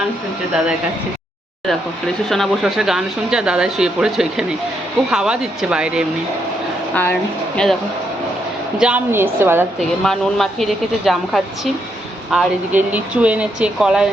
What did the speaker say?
গান শুনছে দাদার কাছে। দেখো রেশু সোনা বসে বসে গান শুনছে, আর দাদাই শুয়ে পড়েছে ওইখানে। খুব হাওয়া দিচ্ছে বাইরে এমনি। আর এ দেখো জাম নিয়ে এসছে বাজার থেকে, মা নুন মাখিয়ে রেখেছে, জাম খাচ্ছি। আর এদিকে লিচু এনেছে, কলা।